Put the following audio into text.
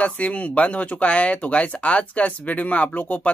SIM बंद हो चुका है। तो गाइस आज का इस वीडियो में आप लोग को